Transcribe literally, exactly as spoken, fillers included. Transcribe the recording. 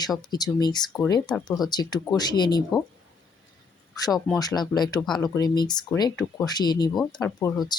সব কিছু মিক্স করে তারপর হচ্ছে একটু কষিয়ে নিব। সব মশলাগুলো একটু ভালো করে মিক্স করে একটু কষিয়ে নিব। তারপর হচ্ছে।